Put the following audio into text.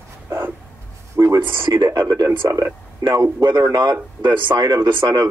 We would see the evidence of it. Now, whether or not the sign of the Son of